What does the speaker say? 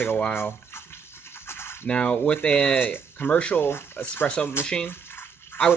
Take a while. Now, with a commercial espresso machine, I would